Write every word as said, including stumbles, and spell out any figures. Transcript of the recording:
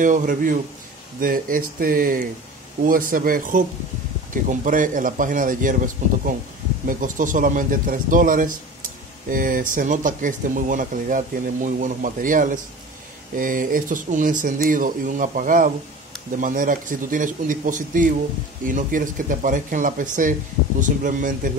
Review de este U S B Hub que compré en la página de Gearbest punto com. Me costó solamente tres dólares. Eh, se nota que es de muy buena calidad, tiene muy buenos materiales. Eh, esto es un encendido y un apagado, de manera que si tú tienes un dispositivo y no quieres que te aparezca en la P C, tú simplemente